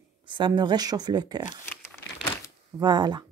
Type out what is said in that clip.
Ça me réchauffe le cœur. Voilà.